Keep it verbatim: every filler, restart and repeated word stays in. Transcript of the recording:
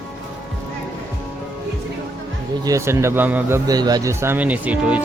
Reservation ડબ્બામાં બબ્બે બાજુ સામેની સીટ હોય છે.